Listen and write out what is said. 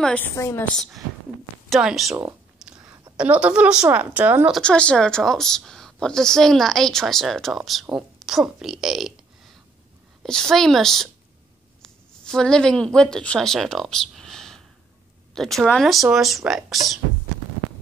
Most famous dinosaur. Not the Velociraptor, not the Triceratops, but the thing that ate Triceratops. Or probably ate. It's famous for living with the Triceratops. The Tyrannosaurus Rex.